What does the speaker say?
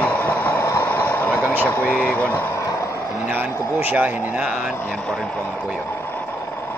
Talagang siya po'y, ano, hininaan ko po siya, hininaan. Yan pa rin po ang apoy. Oh.